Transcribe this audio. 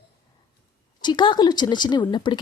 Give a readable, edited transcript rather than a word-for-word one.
చికాకులు చిన్న చిన్నవి ఉన్నప్పటికీ.